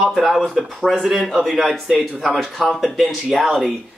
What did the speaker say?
Thought that I was the president of the United States with how much confidentiality